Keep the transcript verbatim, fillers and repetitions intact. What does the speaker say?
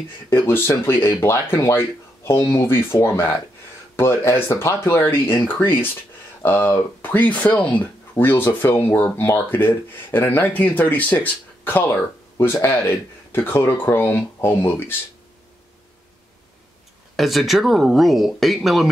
It was simply a black and white home movie format. But as the popularity increased, uh, pre-filmed reels of film were marketed, and in nineteen thirty-six, color was added to Kodachrome home movies. As a general rule, eight millimeter